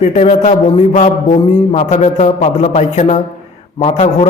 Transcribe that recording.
পেটে ব্যথা, বমি ভাব, বমি, মাথা ব্যথা, পাতলা পায়খানা, মাথা ঘোরা।